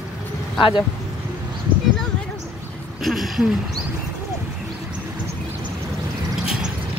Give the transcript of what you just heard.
आ जाओ।